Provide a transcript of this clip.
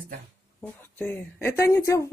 Да. Ух ты. Это они у тебя.